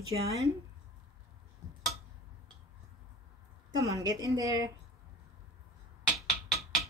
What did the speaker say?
John. Come on, get in there.